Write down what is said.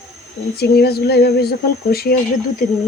চিংড়ি মাছগুলো এভাবে যখন কষিয়ে আসবে 2-3 মিনিট।